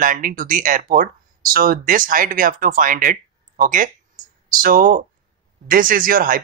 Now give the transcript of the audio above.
Landing to the airport. So this height we have to find it. Okay, so this is your.